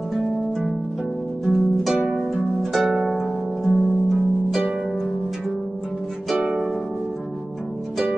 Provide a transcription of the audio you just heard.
(no speech)